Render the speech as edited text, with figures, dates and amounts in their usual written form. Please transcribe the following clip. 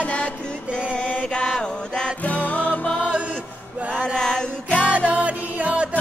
なくて笑顔だと思う。笑う角に。